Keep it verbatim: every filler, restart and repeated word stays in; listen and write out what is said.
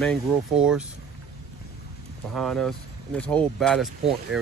Mangrove forest behind us, and this whole Ballast Point area.